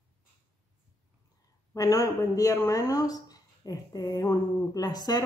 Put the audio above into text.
Bueno, buen día, hermanos. Es un placer.